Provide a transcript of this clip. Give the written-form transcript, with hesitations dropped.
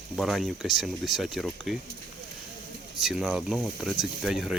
Баранівка 70-ті роки. Ціна одного 35 гривень.